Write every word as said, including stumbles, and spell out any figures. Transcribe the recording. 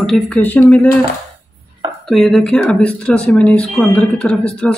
Notification मिले। तो ये देखें, अब इस तरह से मैंने इसको अंदर की तरफ इस तरह।